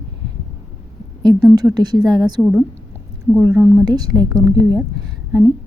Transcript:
एकदम छोटीशी जागा सोडून गोल राऊंडमध्ये शिलाई करून घेऊयात आणि.